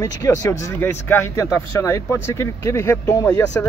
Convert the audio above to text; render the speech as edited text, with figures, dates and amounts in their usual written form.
Aqui, ó, se eu desligar esse carro e tentar funcionar ele, pode ser que ele retoma aí a aceleração.